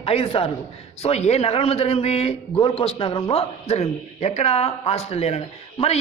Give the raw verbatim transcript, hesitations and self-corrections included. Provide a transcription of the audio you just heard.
ఐదు సార్లు. సో ఏ నగరంలో జరిగింది? గోల్డ్ కోస్ట్ నగరంలో జరిగింది. ఎక్కడ? ఆస్ట్రేలియాలో. మరి.